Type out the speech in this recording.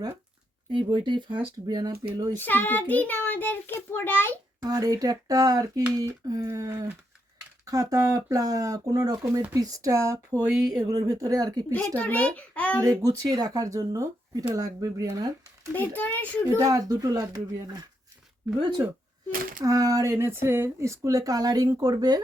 এই বইটাই first Brianna পেলো স্কুল থেকে। সারাদিন আমাদেরকে পড়াই। আর এটা একটা আর কি খাতা, কোনো রকমের পৃষ্ঠা, ফই, এগুলোর ভেতরে আর কি পৃষ্ঠাগুলো গুছিয়ে রাখার জন্য এটা লাগবে ব্রিয়ানার। ভেতরে শুধু এটা আর দুটো লাগবে ব্রিয়ানা, বুঝেছো? আর এনেছে স্কুলে কালারিং করবে।